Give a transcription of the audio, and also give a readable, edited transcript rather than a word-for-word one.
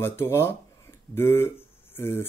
La Torah de